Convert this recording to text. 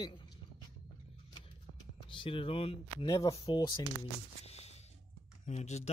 Sit it on, never force anything. Now just